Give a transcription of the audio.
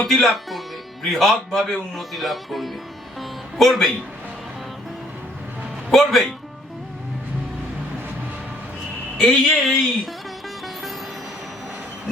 উন্নতি লাভ করবে, বৃহৎভাবে উন্নতি লাভ করবে, করবেই করবেই। এই যে এই।